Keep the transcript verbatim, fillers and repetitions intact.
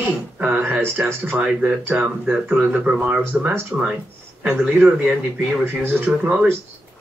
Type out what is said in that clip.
Uh, has testified that um, that Talwinder Parmar was the mastermind, and the leader of the N D P refuses to acknowledge.